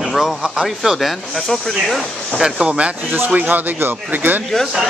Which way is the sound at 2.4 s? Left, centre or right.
Centre.